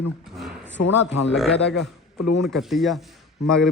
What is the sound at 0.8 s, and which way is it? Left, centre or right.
Speech, left.